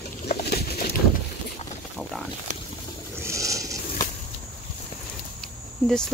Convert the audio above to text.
Hold on. This